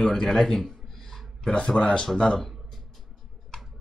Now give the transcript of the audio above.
No tiene lifelink, pero hace volar al soldado.